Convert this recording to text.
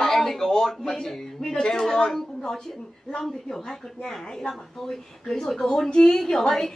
Em định cầu hôn mà chỉ trêu Vì đợt trước là thôi. Long cũng nói chuyện, Long thì kiểu hay cợt nhả ấy, Long bảo thôi cưới rồi cầu hôn chi kiểu vậy.